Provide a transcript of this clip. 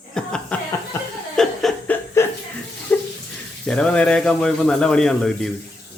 ചിരവ നേരെയാക്കാൻ പോയപ്പോൾ നല്ല പണിയാണല്ലോ കിട്ടിയത്.